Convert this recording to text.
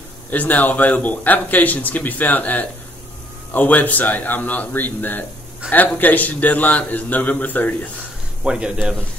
Is now available. Applications can be found at a website. I'm not reading that. Application deadline is November 30th. Way to go, Devin.